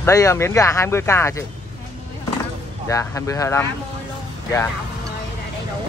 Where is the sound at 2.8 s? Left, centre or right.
Centre.